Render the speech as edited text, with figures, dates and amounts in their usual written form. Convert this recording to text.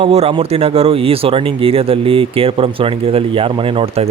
ನಾವು ರಾಮಮೂರ್ತಿ ನಗರ ಈ ಸರೌಂಡಿಂಗ್ ಏರಿಯಾದಲ್ಲಿ, KR Puram surrounding ಏರಿಯಾದಲ್ಲಿ ಯಾರು ಮನೆ ನೋಡ್ತಾ ಇದ್ದೀರಾ?